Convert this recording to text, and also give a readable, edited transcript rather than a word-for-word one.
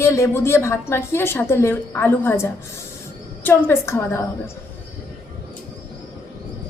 লেবু দিয়ে ভাত মাখিয়ে সাথে আলু ভাজা, চম্পেস খাওয়া দাওয়া হবে।